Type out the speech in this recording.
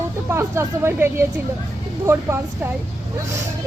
তো 5টার সময় বেরিয়েছিল, ভোর 5টায়।